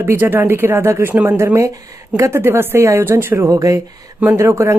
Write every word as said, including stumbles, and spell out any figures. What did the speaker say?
बीजा डांडी के राधा कृष्ण मंदिर में गत दिवस से ही आयोजन शुरू हो गए। मंदिरों को रंग।